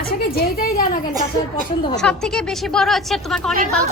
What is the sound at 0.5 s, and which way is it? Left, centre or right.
Speech, left.